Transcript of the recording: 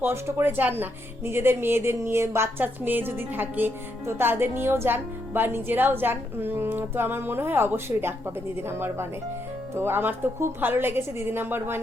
কষ্ট করে যান না, নিজেদের মেয়েদের নিয়ে, বাচ্চা মেয়ে যদি থাকে তো তাদের নিয়েও যান বা নিজেরাও যান। তো আমার মনে হয় অবশ্যই ডাক পাবেন দিদি নাম্বার ওয়ানে। তো আমার তো খুব ভালো লেগেছে দিদি নাম্বার ওয়ানে।